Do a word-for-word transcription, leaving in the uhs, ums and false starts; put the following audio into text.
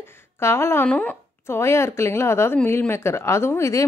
காளானும் soya இருக்கு இல்லைங்களா, அதாவது மீல் மேக்கர், அதுவும் இதே.